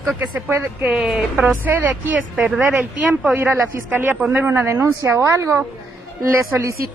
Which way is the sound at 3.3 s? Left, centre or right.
Right.